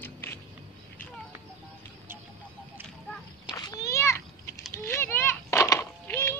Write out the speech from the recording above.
Iya, Dek. Iya.